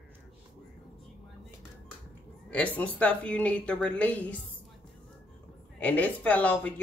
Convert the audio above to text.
There's some stuff you need to release. And this fell over.